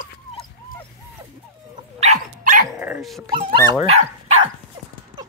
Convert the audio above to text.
There's the pink collar.